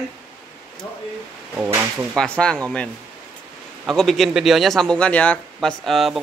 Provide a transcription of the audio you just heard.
Oh, langsung pasang, Omen. Aku bikin videonya sambungan ya, pas.